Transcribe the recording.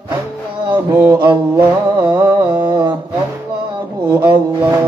Allahu Allah, Allahu Allah.